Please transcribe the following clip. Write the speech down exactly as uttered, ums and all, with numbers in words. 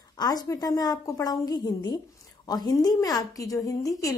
आज बेटा मैं आपको पढ़ाऊंगी हिंदी, और हिंदी में आपकी जो हिंदी की।